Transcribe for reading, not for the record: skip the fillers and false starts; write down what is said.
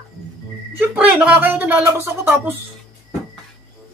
Siyempre, nakakaya dyan, lalabas ako tapos.